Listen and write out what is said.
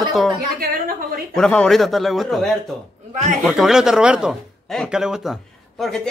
Tiene que haber una favorita. Una favorita, ¿a usted le gusta? Roberto. ¿Por qué le gusta Roberto? ¿Por qué le gusta? Porque